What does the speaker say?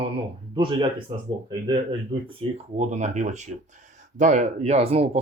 Ну, дуже якісна зборка йдуть цих водонагрівачів. Да, я знову.